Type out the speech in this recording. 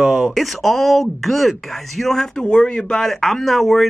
It's all good, guys. You don't have to worry about it. I'm not worried.